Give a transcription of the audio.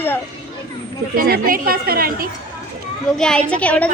त्यांना plate pass करा aunty. बघूया आईचं केवढं.